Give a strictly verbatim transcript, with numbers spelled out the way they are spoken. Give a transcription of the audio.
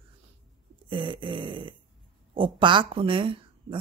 É, é, opaco, né?